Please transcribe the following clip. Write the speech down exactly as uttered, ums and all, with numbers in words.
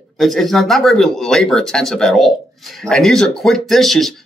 It's, it's not, not very labor intensive at all. No. And these are quick dishes.